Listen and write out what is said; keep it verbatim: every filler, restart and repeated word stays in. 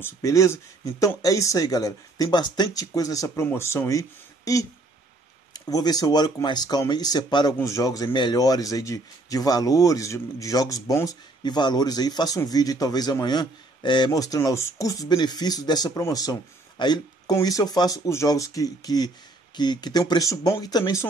Beleza? Então é isso aí, galera. Tem bastante coisa nessa promoção aí. E vou ver se eu olho com mais calma e separo alguns jogos aí melhores aí de, de valores, de, de jogos bons e valores aí. Faço um vídeo aí, talvez amanhã, é, mostrando lá os custos-benefícios dessa promoção. Aí com isso eu faço os jogos que, que, que, que tem um preço bom e também são